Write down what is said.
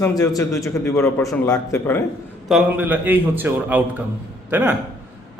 যে হচ্ছে দুই চোখে দুইবার অপারেশন লাগতে পারে। তো আলহামদুলিল্লাহ এই হচ্ছে ওর আউটকাম, তাই না?